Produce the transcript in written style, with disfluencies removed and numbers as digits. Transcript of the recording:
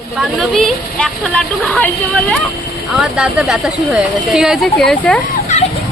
বান্ধবী একটা লাড্ডু খাওয়াইছে বলে আমার দাঁতে ব্যথা শুরু হয়ে গেছে। কি হয়েছে, কি হয়েছে?